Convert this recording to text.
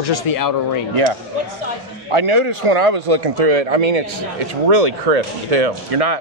Just the outer ring. Yeah. I noticed when I was looking through it, I mean, it's really crisp too. You're not